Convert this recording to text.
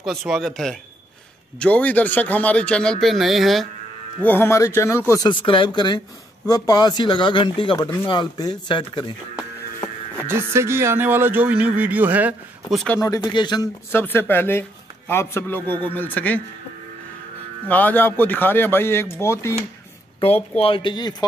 आपका स्वागत है। जो भी दर्शक हमारे चैनल पे नए हैं वो हमारे चैनल को सब्सक्राइब करें व पास ही लगा घंटी का बटन ऑल पे सेट करें, जिससे कि आने वाला जो भी न्यू वीडियो है उसका नोटिफिकेशन सबसे पहले आप सब लोगों को मिल सके। आज आपको दिखा रहे हैं भाई एक बहुत ही टॉप क्वालिटी की।